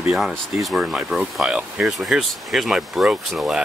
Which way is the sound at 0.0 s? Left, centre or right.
Centre.